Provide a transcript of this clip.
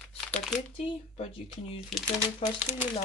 Spaghetti, but you can use whichever pasta you like.